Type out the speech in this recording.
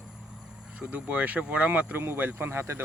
শুধু বয়সে পড়া মাত্র মোবাইল ফোন হাতে।